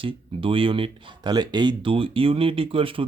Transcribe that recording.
2 unit. তাহলে এই 2 unit equals to.